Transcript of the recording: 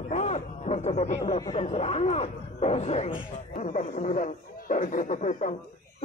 Mencoba untuk melakukan serangan. Toseng bintang 9 dari grup Kupang.